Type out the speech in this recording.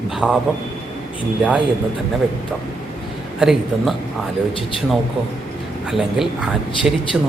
ഭാവം ഇല്ല എന്ന് തന്നെ വ്യക്തം. അരെ, ഇതൊന്ന് ആലോചിച്ച് നോക്കൂ, അല്ലെങ്കിൽ ആചരിച്ച്.